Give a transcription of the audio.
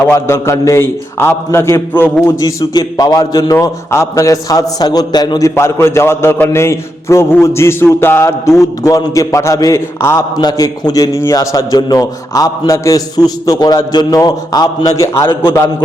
যাওয়ার দরকার নেই। আপনাকে প্রভু যিশুকে পাওয়ার জন্য আপনাকে সাত সাগর তেরো নদী পার করে যাওয়ার দরকার নেই। প্রভু যিশু তার দূতগণকে পাঠাবে আপনাকে খুঁজে নিয়ে আসার জন্য, আপনাকে সুস্থ করার জন্য, আপনাকে আরোগ্য দান।